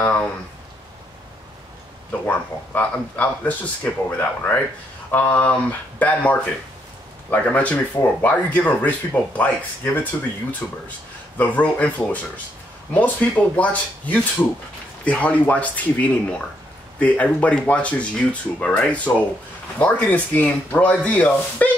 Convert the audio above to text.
The wormhole. Let's just skip over that one, right? Bad marketing. Like I mentioned before, why are you giving rich people bikes? Give it to the YouTubers, the real influencers. Most people watch YouTube. They hardly watch TV anymore. Everybody watches YouTube, all right? So marketing scheme, real idea, bing!